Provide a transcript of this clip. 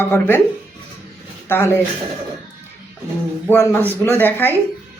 করবেন। তাহলে বোয়াল মাছগুলো দেখাই।